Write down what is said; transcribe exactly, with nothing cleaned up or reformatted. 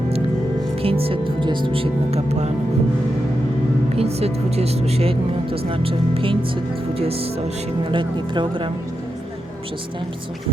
pięćset dwudziestu siedmiu kapłanów. pięćset dwudziestu siedmiu to znaczy pięćset dwudziestosiedmioletni program przestępców.